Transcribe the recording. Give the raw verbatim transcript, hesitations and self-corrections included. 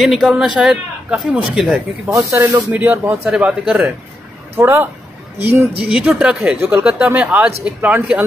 ये निकालना शायद काफ़ी मुश्किल है, क्योंकि बहुत सारे लोग मीडिया और बहुत सारे बातें कर रहे हैं। थोड़ा इन ये जो ट्रक है जो कलकत्ता में आज एक प्लांट के अंदर।